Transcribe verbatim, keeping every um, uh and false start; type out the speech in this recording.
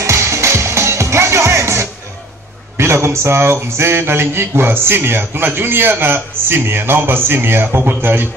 Clap your hands. Bila kumsahau mzee Nalingigwa senior. Tuna junior na senior. Naomba senior popote alipo.